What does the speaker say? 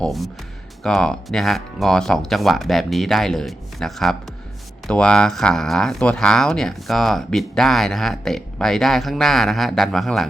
ผม ก็เนี่ยฮะงอ 2 จังหวะแบบนี้ได้เลยนะครับ ตัวขาตัวเท้าเนี่ยก็บิดได้นะฮะเตะไปได้ข้างหน้านะฮะดันมาข้างหลัง